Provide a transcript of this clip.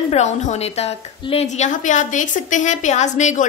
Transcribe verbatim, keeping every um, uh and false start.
Brown होने तक। लें जी, यहाँ पे आप देख सकते हैं प्याज में गोल्डन।